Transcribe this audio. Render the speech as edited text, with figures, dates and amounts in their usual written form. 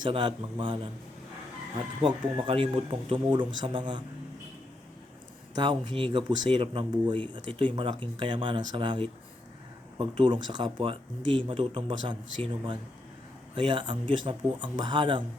Sa lahat magmahalan. At huwag pong makalimot pong tumulong sa mga taong hiniga po sa hirap ng buhay, at ito'y malaking kayamanan sa langit. Pagtulong sa kapwa, hindi matutumbasan sino man. Kaya ang Diyos na po ang bahalang.